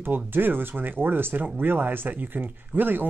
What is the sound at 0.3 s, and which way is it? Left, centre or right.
Speech, right.